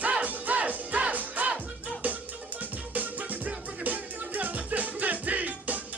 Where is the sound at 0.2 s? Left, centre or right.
Right.